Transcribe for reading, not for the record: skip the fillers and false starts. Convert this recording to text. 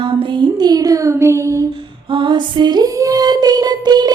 அமைந்திடுமே. ஆசிரியர் தினத்திலே.